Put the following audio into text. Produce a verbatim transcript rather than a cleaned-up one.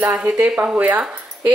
आहे ते पाहूया.